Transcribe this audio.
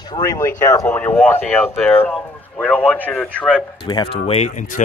Extremely careful when you're walking out there. We don't want you to trip. We have to wait until